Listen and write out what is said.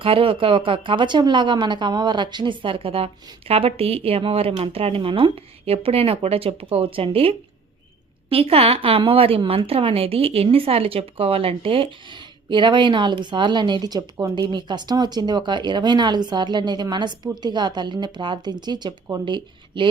ఒక కవచంలాగా మనకు అమ్మవారు రక్షణ ఇస్తారు కదా. కాబట్టి ఈ అమ్మవారి మంత్రాన్ని మనం ఎప్పుడైనా కూడా చెప్పుకోవచ్చండి. ఇక ఆ అమ్మవారి మంత్రం అనేది ఎన్నిసార్లు చెప్పుకోవాలంటే 24 సార్లు అనేది చెప్పుకోండి. మీ కష్టం వచ్చింది ఒక 24 సార్లు అనేది మనస్ఫూర్తిగా ఆ తల్లిని ప్రార్థించి చెప్పుకోండి.